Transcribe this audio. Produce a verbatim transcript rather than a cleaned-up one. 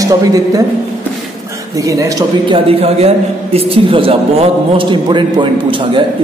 Topic देखते हैं। देखिए नेक्स्ट टॉपिक क्या देखा गया है, स्थिर खर्चा। बहुत most important point पूछा गया है।